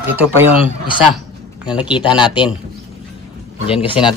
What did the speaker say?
Ito pa yung isa na nakita natin. Diyan kasi natin.